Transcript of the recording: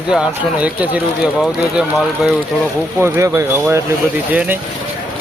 881 રૂપિયા ભાવ થયો છે. માલ ભાઈ થોડો ફૂકો છે ભાઈ, હવા એટલી બધી છે નહીં.